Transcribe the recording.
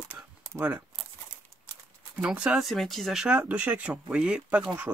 Voilà. Donc ça, c'est mes petits achats de chez Action. Vous voyez, pas grand-chose.